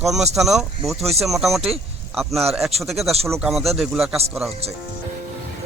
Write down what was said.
কর্মস্থানও বহুত হয়েছে, মোটামুটি আপনার 100 থেকে 150 লোক আমাদের রেগুলার কাজ করা হচ্ছে।